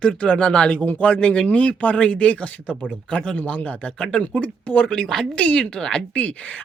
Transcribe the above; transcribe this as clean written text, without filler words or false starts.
திருத்தலைன்னா நாளைக்கு உன் குழந்தைங்க நீ படுற இதே கஷ்டப்படும். கடன் வாங்காத, கடன் கொடுப்பவர்களை அடி என்ற அடி.